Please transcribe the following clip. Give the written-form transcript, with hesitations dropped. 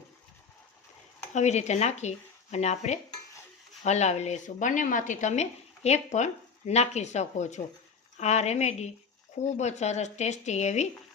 આવી રીતે નાખી અને આપણે હલાવી લઈશું. બંનેમાંથી તમે એક પણ નાખી શકો છો. આ રેમેડી ખૂબ જ સરસ ટેસ્ટી એવી.